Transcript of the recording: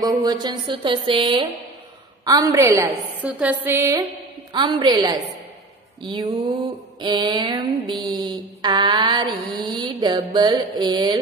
બહુવચન શું થશે? અમ્બ્રેલાઝ. શું થશે? Umbrellas. UMBRELL.